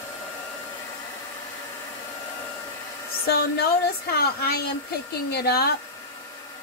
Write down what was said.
So notice how I am picking it up.